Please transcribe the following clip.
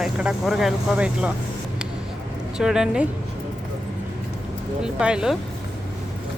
ఇక్కడ కూరగాయలు కువైట్లో చూడండి, ఉల్లిపాయలు.